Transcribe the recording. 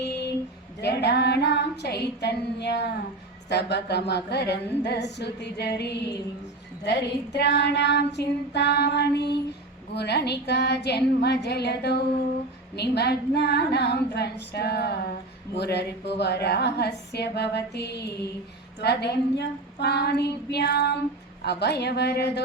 జడానాం చైతన్య స్తబకమకరందశ్రుతిజరీం దరిద్రాణాం చింతామణి గుణనికా జన్మ జలదౌ నిమగ్నానాం ధ్వంష్ట్రా మురరిపువరాహస్య భవతి త్వదన్య పాణిభ్యాం అభయవరదో.